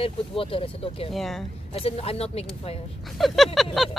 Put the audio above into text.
Put water. I said, okay. Yeah. I said, no, I'm not making fire.